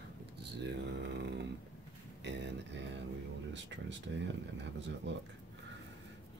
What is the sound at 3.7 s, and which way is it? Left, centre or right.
Speech, right.